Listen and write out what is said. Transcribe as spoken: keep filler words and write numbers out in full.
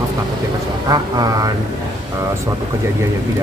Takutnya kecelakaan, uh, suatu kejadian yang tidak.